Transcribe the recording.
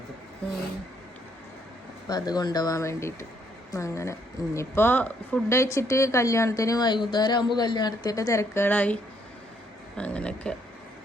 അപ്പം അത് കൊണ്ടുപോകാൻ വേണ്ടിയിട്ട്. അങ്ങനെ ഇനിയിപ്പോൾ ഫുഡ് കഴിച്ചിട്ട് കല്യാണത്തിന് വൈകുന്നേരം ആകുമ്പോൾ കല്യാണത്തിന്റെ തിരക്കുകളായി അങ്ങനെയൊക്കെ.